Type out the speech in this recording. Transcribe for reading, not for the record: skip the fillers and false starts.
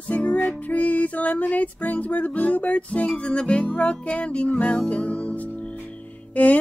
Cigarette trees and lemonade springs where the bluebird sings in the big rock candy mountains. In